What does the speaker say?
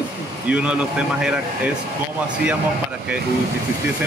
Y uno de los temas es cómo hacíamos para que existiesen